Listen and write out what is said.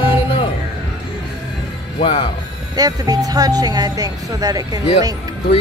Lining up. Wow. They have to be touching, I think, so that it can link.